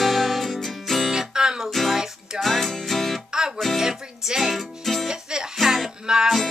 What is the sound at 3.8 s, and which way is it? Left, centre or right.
Music, centre.